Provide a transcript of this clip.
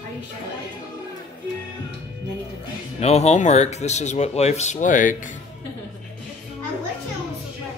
Are you sure? No homework. This is what life's like. I wish it was.